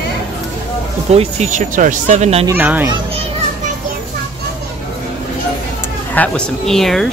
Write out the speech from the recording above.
The boys' t-shirts are $7.99. Hat with some ears.